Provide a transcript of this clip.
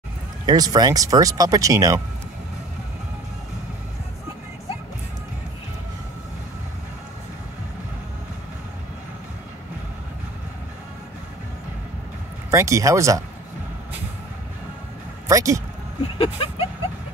Here's Frank's first puppuccino. Frankie, how is that? Frankie!